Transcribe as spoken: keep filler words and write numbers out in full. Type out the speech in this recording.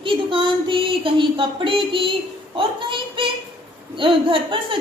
की दुकान थी, कहीं कपड़े की और कहीं पे घर पर।